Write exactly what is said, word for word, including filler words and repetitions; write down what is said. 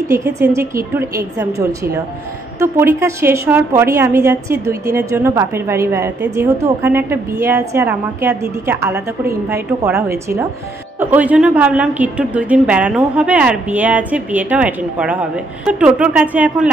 দেখেছেন যে কিট্টুর এক্সাম চলছিল। তো পরীক্ষা শেষ হওয়ার পরই আমি যাচ্ছি দুই দিনের জন্য বাপের বাড়ি বেড়াতে, যেহেতু ওখানে একটা বিয়ে আছে আর আমাকে আর দিদিকে আলাদা করে ইনভাইটও করা হয়েছিল। তো ওই জন্য ভাবলাম কিট্টুর দুই দিন বেড়ানোও হবে আর বিয়ে আছে, বিয়েটাও অ্যাটেন্ড করা হবে। তো টোটোর কাছে এখন।